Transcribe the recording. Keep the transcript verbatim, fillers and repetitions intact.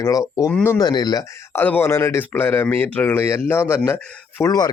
ഒന്നും തന്നെ ഇല്ല. അതുപോലെ തന്നെ ഡിസ്പ്ലേ, മീറ്ററുകൾ എല്ലാം തന്നെ ഫുൾ വർക്ക്.